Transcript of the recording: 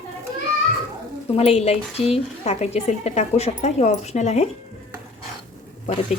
तुम्हाला इलायची टाकायची असेल तर टाकू शकता, ही ऑप्शनल आहे. परत एक.